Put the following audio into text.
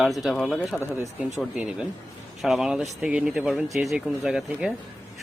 আর যেটা ভালো লাগে সাথে সাথে স্ক্রিনশট দিয়ে নেবেন। সারা বাংলাদেশ থেকে নিতে পারবেন, যে যে কোনো জায়গা থেকে।